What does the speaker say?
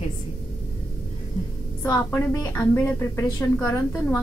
ହେସି। ସୋ ଆପଣ ବି ଆମ୍ବିଳା ପ୍ରିପାରେସନ୍ କରନ୍ତୁ। ନୂଆ।